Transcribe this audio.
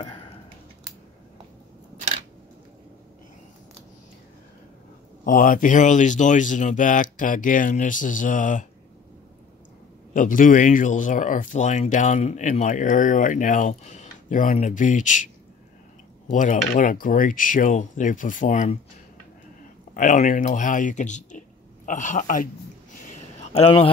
If you hear all these noises in the back, again, this is the Blue Angels are flying down in my area right now. They're on the beach. What a great show they perform. I don't even know how you could. I don't know how.